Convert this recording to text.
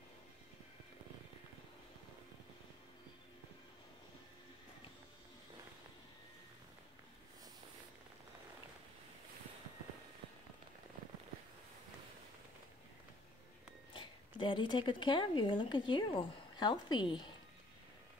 Daddy take good care of you. Look at you. Healthy.